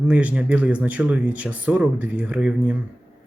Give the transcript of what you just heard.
Нижня білизна чоловіча 42 гривні.